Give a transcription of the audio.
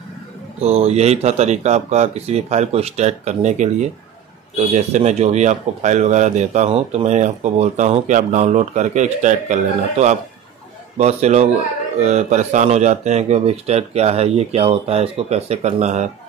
तो यही था तरीका आपका किसी भी फाइल को एक्सट्रैक्ट करने के लिए। तो जैसे मैं जो भी आपको फाइल वगैरह देता हूँ तो मैं आपको बोलता हूँ कि आप डाउनलोड करके एक्सट्रैक्ट कर लेना। तो आप बहुत से लोग परेशान हो जाते हैं कि अब एक्सट्रैक्ट क्या है, ये क्या होता है, इसको कैसे करना है।